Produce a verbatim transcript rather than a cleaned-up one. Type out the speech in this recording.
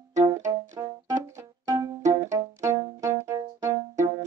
(no speech)